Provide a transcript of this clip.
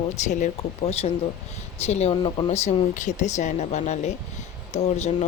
ছেলের খুব পছন্দ, ছেলে অন্য কোনো সেমুই খেতে চায় না বানালে, তো ওর জন্য।